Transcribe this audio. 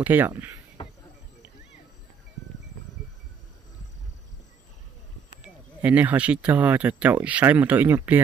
Thiab yom. Es nej ho sib cog caum caum saib mus rau ib nyuag pliag.